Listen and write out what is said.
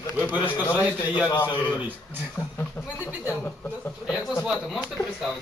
Ви перешкоджаєте діяльності журналістів. Ми не підемо. А як вас звати? Можете представити?